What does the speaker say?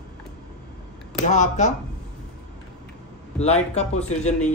जहां आपका लाइट का सृजन नहीं।